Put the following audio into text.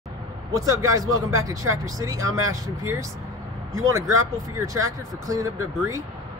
What's up, guys? Welcome back to Tractor City. I'm Ashton Pierce. You want a grapple for your tractor for cleaning up debris?